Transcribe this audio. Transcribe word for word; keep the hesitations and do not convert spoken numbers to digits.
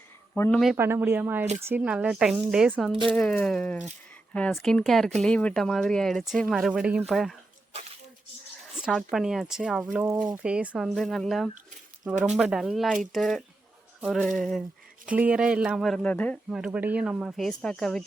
ஒன்றுமே பண்ண முடியாமல் ஆயிடுச்சு. நல்லா டென் டேஸ் வந்து ஸ்கின் கேருக்கு லீவ் விட்ட மாதிரி ஆயிடுச்சு. மறுபடியும் இப்போ ஸ்டார்ட் பண்ணியாச்சு. அவ்வளோ ஃபேஸ் வந்து நல்லா ரொம்ப டல்லாயிட்டு ஒரு கிளியரே இல்லாமல் இருந்தது. மறுபடியும் நம்ம ஃபேஸ் பேக்கை விட்டு.